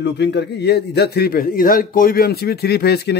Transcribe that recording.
Looping करके ये इधर 3 फेज, इधर कोई भी MCB 3 phase की नहीं।